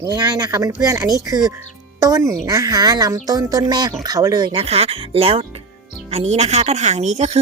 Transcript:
ง่ายๆนะคะเพื่อนๆอันนี้คือต้นนะคะลำต้นต้นแม่ของเขาเลยนะคะ แล้ว อันนี้นะคะกระถางนี้ก็คือ